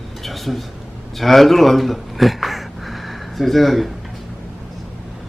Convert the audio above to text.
좋습니다. 잘 돌아갑니다. 네. 생생하게.